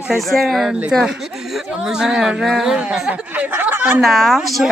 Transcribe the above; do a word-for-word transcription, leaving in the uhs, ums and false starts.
Sa share to. Nara. Now.